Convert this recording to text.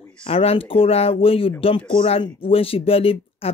around Korra when you dump Korra when she barely.